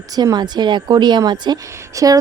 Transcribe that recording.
হচ্ছে মাছের অ্যাকোরিয়াম আছে, সেটা।